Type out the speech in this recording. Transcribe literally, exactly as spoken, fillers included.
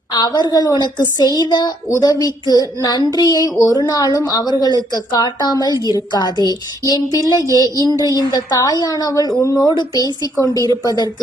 அவர்கள் உனக்கு செய்த உதவிக்கு நன்றியை ஒரு நாளும் அவர்களுக்கு காட்டாமல் இருக்காதே. என் பிள்ளையே, இன்று இந்த தாயானவள் உன்னோடு பேசிக் கொண்டிருப்பதற்கு.